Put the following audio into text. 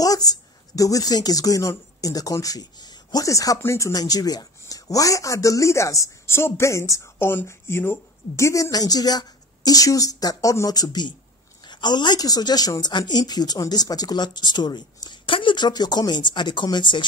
What do we think is going on in the country? What is happening to Nigeria? Why are the leaders so bent on giving Nigeria issues that ought not to be? I would like your suggestions and input on this particular story. Kindly drop your comments at the comment section.